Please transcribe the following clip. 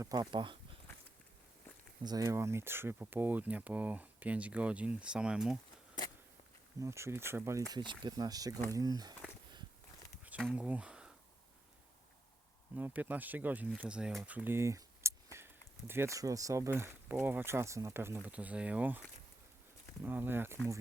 Papa zajęła mi 3 popołudnia po 5 godzin samemu. No, czyli trzeba liczyć 15 godzin w ciągu. No, 15 godzin mi to zajęło, czyli 2-3 osoby, połowa czasu na pewno by to zajęło. No ale jak mówię,